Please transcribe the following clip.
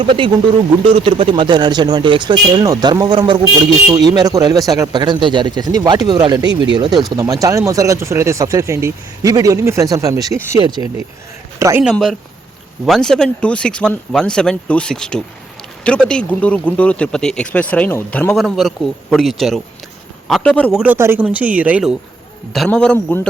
తిరుపతి గుంటూరు, గుంటూరు తిరుపతి మధ్య నడిచేటువంటి ఎక్స్ప్రెస్ రైలును ధర్మవరం వరకు పొడిగిస్తూ ఈ మేరకు రైల్వే శాఖ ప్రకటన జారీ చేసింది. వాటి వివరాలంటే ఈ వీడియోలో తెలుసుకుందాం. మన ఛానల్ మొదటిసారిగా చూస్తున్నట్లయితే సబ్స్క్రైబ్ చేయండి. ఈ వీడియోని మీ ఫ్రెండ్స్ అండ్ ఫ్యామిలీస్కి షేర్ చేయండి. Train number 17261 17262 Tirupati Guntur, Guntur Tirupati express రైలు ధర్మవరం వరకు పొడిగించారు. అక్టోబర్ 1వ తారీఖు నుంచి ఈ రైలు ధర్మవరం.